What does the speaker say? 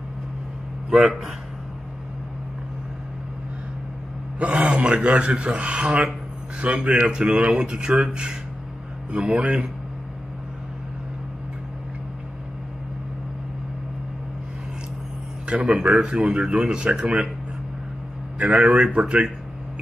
But, oh my gosh, it's a hot Sunday afternoon. I went to church in the morning. Kind of embarrassing when they're doing the sacrament and I already partake.